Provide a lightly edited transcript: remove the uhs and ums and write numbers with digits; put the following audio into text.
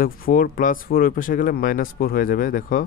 4 plus 4 ওই পাশে গেলে মাইনাস 4 হয়ে যাবে। দেখো।